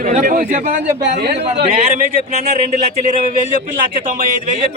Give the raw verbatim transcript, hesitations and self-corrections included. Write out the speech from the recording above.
చెప్పు, చెప్పాలని చెప్పు. బేరమే చెప్పినా రెండు లక్షల ఇరవై వేలు చెప్పి లక్ష తొంభై ఐదు వేలు చెప్పి.